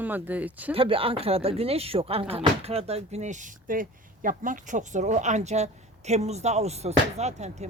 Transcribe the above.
Olmadığı için. Tabii Ankara'da güneş yok. Ankara'da güneşte yapmak çok zor. O anca Temmuz'da, Ağustos'ta zaten.